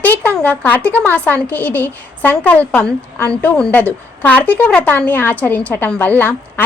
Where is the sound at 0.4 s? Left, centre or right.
Left.